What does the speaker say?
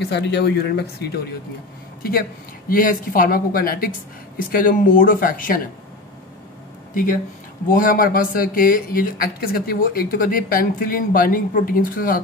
सारी जो है वो यूरिन में एक्सक्रीट हो रही होती हैं, ठीक है। ये है इसकी फार्माकोकाइनेटिक्स। इसका जो mode of action है, ठीक है, वो है हमारे पास कि ये जो एक्ट कैसे करती है, वो एक तो करती है penicillin binding proteins के साथ।